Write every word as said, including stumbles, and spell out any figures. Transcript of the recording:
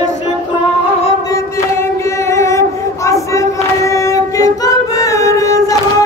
खोद देंगे असगर की कब्र।